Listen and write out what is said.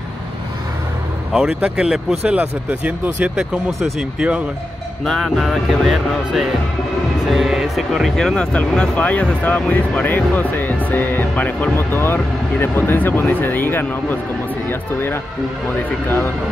Ahorita que le puse la 707, ¿cómo se sintió, güey? Nada, nada que ver, ¿no? Se corrigieron hasta algunas fallas, estaba muy disparejo, se emparejó el motor y de potencia pues ni se diga, ¿no? Pues como si ya estuviera modificado.